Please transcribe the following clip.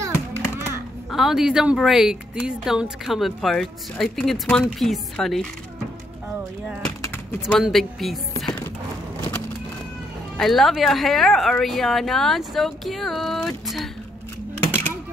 Oh, these don't break. These don't come apart. I think it's one piece, honey. Oh, yeah. It's one big piece. I love your hair, Ariana. It's so cute.